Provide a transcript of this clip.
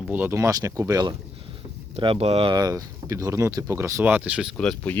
Була домашня кобила. Треба підгорнути, пограсувати, щось кудись поїхати.